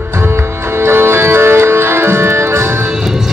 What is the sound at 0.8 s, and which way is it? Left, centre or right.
Music, right.